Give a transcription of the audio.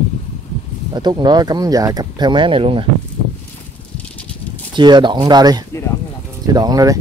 Túc đó cắm dài cặp theo mé này luôn nè. Chia đoạn ra đi. Chia đoạn ra đi.